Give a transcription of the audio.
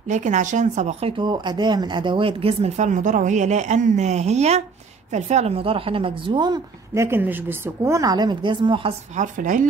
لكن عشان سبقته أداة من أدوات جزم الفعل المضارع وهي لا الناهية، فالفعل المضارع هنا مجزوم لكن مش بالسكون، علامة جزمه حذف حرف العلة.